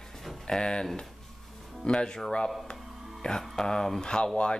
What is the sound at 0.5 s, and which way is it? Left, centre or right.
Speech, left.